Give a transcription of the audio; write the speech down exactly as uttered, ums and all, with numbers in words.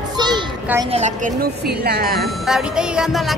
Sí. Caen en la que no fila. Ahorita llegando a la